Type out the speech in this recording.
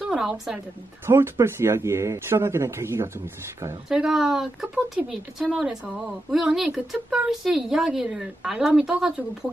29살 됩니다. 서울특별시 이야기에 출연하게 된 계기가 좀 있으실까요? 제가 크포TV 채널에서 우연히 그 특별시 이야기를 알람이 떠가지고 보게